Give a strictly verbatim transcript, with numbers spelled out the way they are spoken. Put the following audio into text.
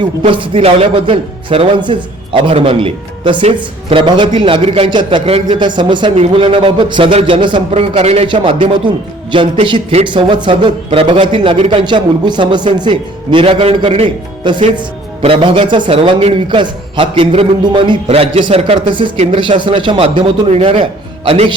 उपस्थिती लावल्याबद्दल सर्वांचेच आभार मानले. तसेच प्रभागातील नागरिकांच्या तक्रारी तथा समस्या निर्मूलनाबाबत सदर जनसंपर्क कार्यालयाच्या माध्यमातून जनतेशी थेट संवाद साधत प्रभागातील नागरिकांच्या मूलभूत समस्यांचे निराकरण करणे, तसेच प्रभागाचा सर्वांगीण विकास हा केंद्रबिंदू मानित राज्य सरकार तसेच केंद्र शासनाच्या माध्यमातून येणाऱ्या अनेक.